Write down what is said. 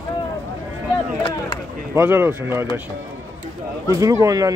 Bazar olsun qardaşım. Quzulu qoyunlar.